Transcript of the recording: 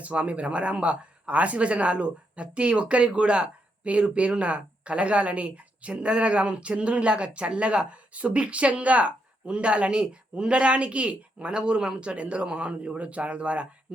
స్వామి భ్రమరాంబ ఆశీర్వచనాలు ప్రతి ఒక్కరికి కూడా పేరు పేరున కలగాలని, చంద్రధన గ్రామం చంద్రునిలాగా చల్లగా సుభిక్షంగా ఉండాలని, ఉండడానికి మన ఊరు మనం ఎందరో మహానుభావుడు ఛానల్ ద్వారా.